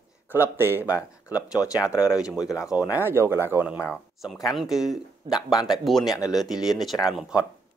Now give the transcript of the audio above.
ក្លឹបទេបាទក្លឹបចរចាត្រូវរើជាមួយកីឡាករណាយកកីឡាករនឹងមកសំខាន់គឺដាក់បានតែ4នាក់នៅលើទីលាននេះច្រើនបំផុត។